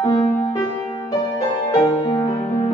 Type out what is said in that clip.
(no speech)